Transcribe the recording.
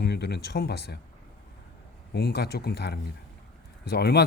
종류들은 처음 봤어요. 뭔가 조금 다릅니다. 그래서 얼마